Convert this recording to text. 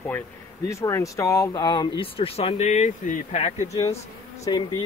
Point. These were installed Easter Sunday, the packages, same